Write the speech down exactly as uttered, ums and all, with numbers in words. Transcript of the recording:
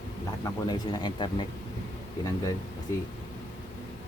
Lahat ng connection ng internet tinanggal kasi.